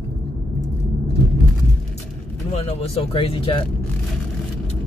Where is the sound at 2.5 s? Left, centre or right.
Left.